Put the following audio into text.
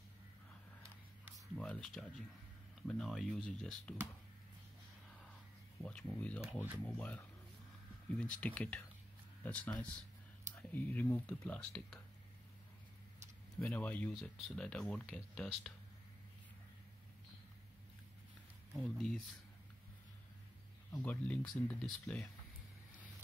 Wireless charging. But now I use it just to watch movies or hold the mobile. Even stick it. That's nice. I remove the plastic whenever I use it so that I won't get dust. All these, I've got links in the display.